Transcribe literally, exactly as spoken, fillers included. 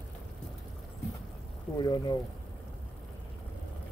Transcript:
Go down now.